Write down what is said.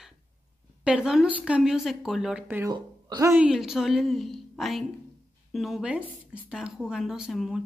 Perdón los cambios de color, pero ay, el sol, hay nubes, está jugándose mucho.